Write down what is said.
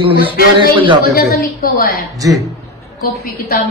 English पे और एक पंजाबी पे। जैसा लिखा हुआ है जी। कॉपी किताब।